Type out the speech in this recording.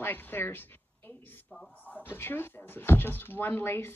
Like there's 8 spokes, but the truth is it's just one lace.